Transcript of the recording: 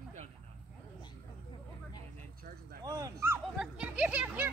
Down enough. And then charging back. One. Over here, here, here, here.